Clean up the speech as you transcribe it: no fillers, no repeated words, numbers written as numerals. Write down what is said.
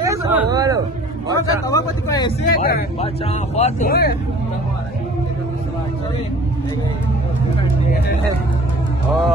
Mano, tá louco pra te conhecer, cara? Pode tirar uma foto? Oi. Tá bora. Pega o celular aqui. Pega aí. Ó.